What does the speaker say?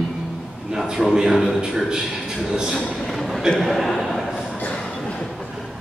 And not throw me out of the church after this.